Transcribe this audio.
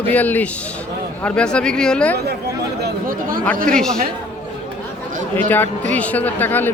42। আর বেচা বিক্রি হলে 38। এটা 38,000 টাকা হলে।